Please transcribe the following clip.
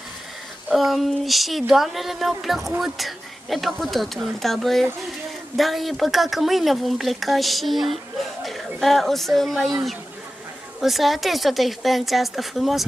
Și doamnele mi-au plăcut, mi-a plăcut totul în tabără, dar e păcat că mâine vom pleca și o să ratez toată experiența asta frumoasă.